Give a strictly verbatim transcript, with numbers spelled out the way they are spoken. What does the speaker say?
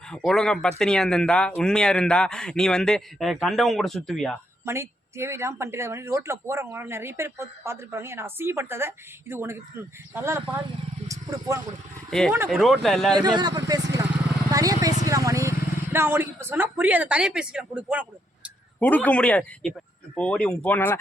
ஒழுங்கா பத்தினியா இருந்தா, உண்மையா இருந்தா நீ வந்து அஹ், கண்டவங்க கூட சுத்துவியா? மணி, தேவையில்லாம பண்ணிட்டு மணி. ரோட்ல போறவங்க நிறைய பேர் பார்த்துருப்பாங்க. என்னை அசிங்கப்படுத்தாத. இது உனக்கு ம், நல்லா இல்ல பாருங்க. கொடு, போன கொடு. ஏ போனை கொடு. ரோட்ல எல்லாருமே எது வேணாலும் அப்புறம் பேசிக்கலாம், தனியா பேசிக்கலாம் மணி. நான் உனக்கு இப்ப சொன்னா புரியாது, தனியா பேசிக்கலாம். கொடு, போன கொடு. கொடுக்க முடியாது. இப்ப போடி உன் போனெல்லாம்.